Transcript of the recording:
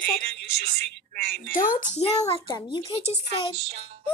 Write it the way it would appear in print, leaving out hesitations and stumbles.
Aiden, you should see your name now. Don't yell at them. You could just say,